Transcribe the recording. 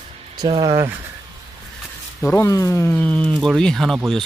자, 요런 거리 하나 보여서.